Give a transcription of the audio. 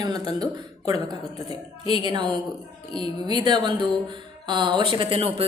ತಂದು ಕೊಡಬೇಕಾಗುತ್ತದೆ. ಹೀಗೆ ನಾವು ಈ ವಿವಿಧ ಒಂದು ಅವಶ್ಯಕತೆಯನ್ನು ಉಪಯೋಗ.